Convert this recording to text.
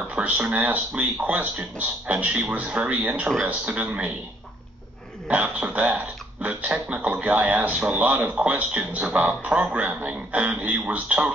Person asked me questions, and she was very interested in me. After that, the technical guy asked a lot of questions about programming, and he was totally